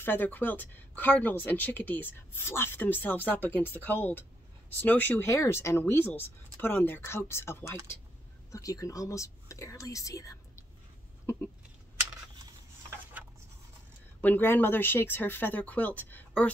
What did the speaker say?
Feather quilt, cardinals and chickadees fluff themselves up against the cold. Snowshoe hares and weasels put on their coats of white. Look, you can almost barely see them. When grandmother shakes her feather quilt, earth